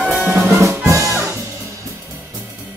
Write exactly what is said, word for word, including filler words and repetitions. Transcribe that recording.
(no speech)